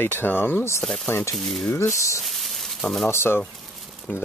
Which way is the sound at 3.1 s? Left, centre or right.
Left.